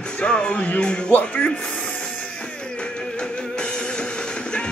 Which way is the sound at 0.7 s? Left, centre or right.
Left.